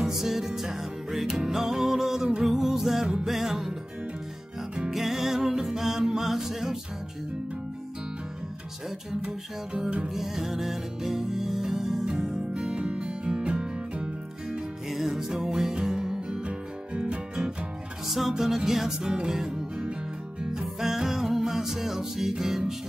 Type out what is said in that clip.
At a time, breaking all of the rules that would bend. I began to find myself searching, searching for shelter again and again. Against the wind, something against the wind. I found myself seeking shelter.